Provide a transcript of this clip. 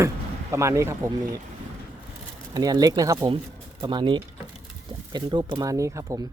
ประมาณนี้ครับผมนี่ อันนี้อันเล็กนะครับผมประมาณนี้ จะเป็นรูปประมาณนี้ครับผม